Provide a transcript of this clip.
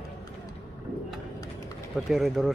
По первой дорожке.